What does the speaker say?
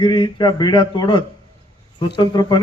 गिरीच्या बेड्या तोडत स्वतंत्रपणे.